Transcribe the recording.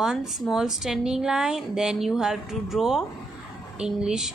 One small standing line, then you have to draw English.